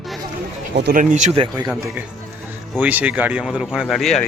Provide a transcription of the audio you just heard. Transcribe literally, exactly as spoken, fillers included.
কতটা নিচু দেখো এখান থেকে। ওই সেই গাড়ি আমাদের ওখানে দাঁড়িয়ে, আর।